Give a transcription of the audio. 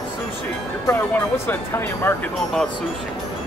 Sushi. You're probably wondering, what's the Italian market know about sushi?